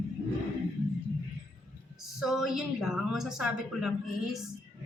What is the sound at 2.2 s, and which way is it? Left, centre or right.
Speech, centre.